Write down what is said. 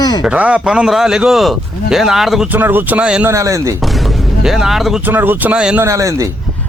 ఇట్రా పనుందిరా లెగు. ఏం ఆడద కూర్చున్నాడు కూర్చున్నా ఎన్నో నెలైంది. ఏం ఆడద కూర్చున్నాడు కూర్చున్నా ఎన్నో నెలైంది.